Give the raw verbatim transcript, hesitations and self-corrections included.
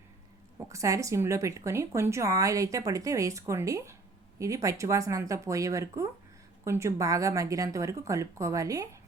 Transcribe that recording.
ఒకసారి సిమ్లో పెట్టుకొని కొంచెం ఆయిల్ అయితే పడితే వేసుకోండి. ఇది పచ్చివాసన అంతా పోయే వరకు కొంచెం బాగా మగ్గినంత వరకు కలుపుకోవాలి.